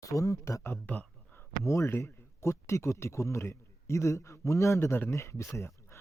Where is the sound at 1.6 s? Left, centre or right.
Left.